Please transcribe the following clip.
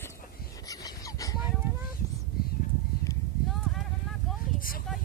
No, I'm not going. I thought.